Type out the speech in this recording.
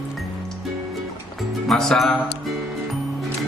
Masa.